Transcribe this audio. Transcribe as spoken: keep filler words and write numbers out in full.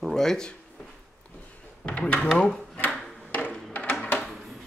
All right, here we go.